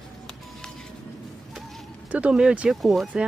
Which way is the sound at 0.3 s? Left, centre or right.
Centre.